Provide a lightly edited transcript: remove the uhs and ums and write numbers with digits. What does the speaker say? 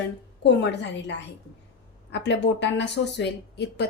कोमट झालेलं आहे. आपल्या बोटांना सोसवेल इतपत.